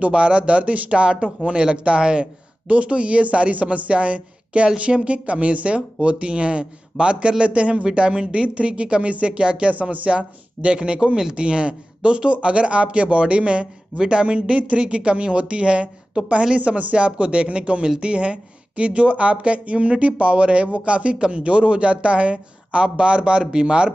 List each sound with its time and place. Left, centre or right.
0.0 s a man's voice: right
9.7 s speech: right
10.1 s a man's voice: right